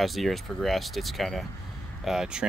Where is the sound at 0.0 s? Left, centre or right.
Centre.